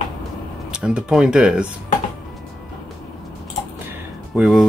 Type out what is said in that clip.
And the point is, we will